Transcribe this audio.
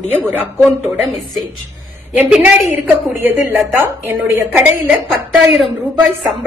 ஒரு அக்கௌண்டோட மெசேஜ். என் பின்னாடி இருக்கக்கூடியது லதா. என்னுடைய கடையில 10,000 ரூபாய் சம்பளம்.